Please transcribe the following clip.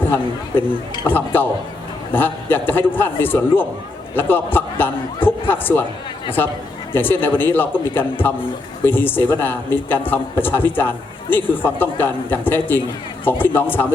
ท่านเป็นพระธรรมเก่านะฮะอยากจะให้ทุกท่านมีส่วนร่วม แล้วก็ผลักดันทุกภาคส่วนนะครับ อย่างเช่นในวันนี้เราก็มีการทำเวทีเสวนา มีการทำประชาพิจารณ์ นี่คือความต้องการอย่างแท้จริงของพี่น้องชาว